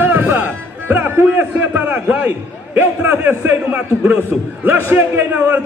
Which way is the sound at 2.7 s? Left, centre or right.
Right.